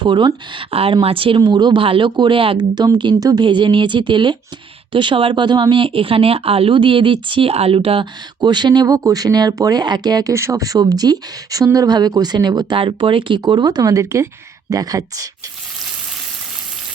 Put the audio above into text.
ফোড়ন আর মাছের মুড়ো ভালো করে একদম কিন্তু ভেজে নিয়েছি তেলে। তো সবার প্রথম আমি এখানে আলু দিয়ে দিচ্ছি, আলুটা কষে নেব। কষে নেওয়ার পরে একে একে সব সবজি সুন্দরভাবে কষে নেব। তারপরে কি করব তোমাদেরকে দেখাচ্ছি।